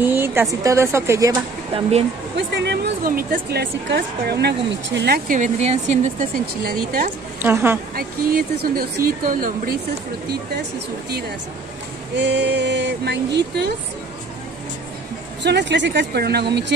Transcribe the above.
Y todo eso que lleva también. Pues tenemos gomitas clásicas para una gomichela que vendrían siendo estas enchiladitas. Ajá. Aquí estas son de ositos, lombrices, frutitas y surtidas. Manguitos. Son las clásicas para una gomichela.